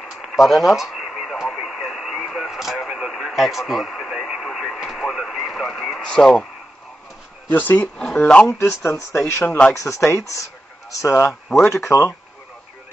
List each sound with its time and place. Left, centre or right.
0.0 s radio: centre
6.0 s speech: centre
7.4 s speech: left
7.8 s speech: centre
8.5 s speech: left